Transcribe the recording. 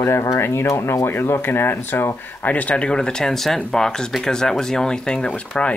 Whatever, and you don't know what you're looking at, and so I just had to go to the 10-cent boxes because that was the only thing that was priced.